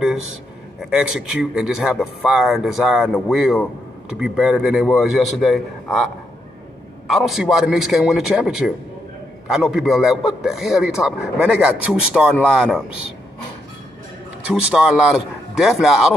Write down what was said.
And execute and just have the fire and desire and the will to be better than they was yesterday. I don't see why the Knicks can't win the championship. I know people are like, what the hell are you talking about? Man, they got two starting lineups. Two starting lineups. Definitely, I don't